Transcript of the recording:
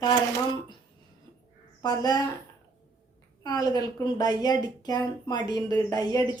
കാരണം പല ആളുകൾക്കും ഡൈ അടിക്കാൻ മടിയുണ്ട്. ഡൈ.